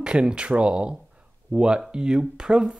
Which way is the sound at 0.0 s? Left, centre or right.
Centre.